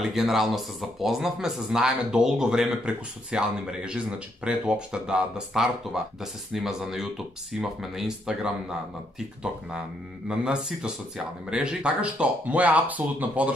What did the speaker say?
Али генерално се запознавме, се знаеме долго време преку социјални мрежи, значи пред уопште да стартува да се снима за на YouTube, си имавме на Instagram, на TikTok, на сите социјални мрежи. Така што моја апсолутна поддршка.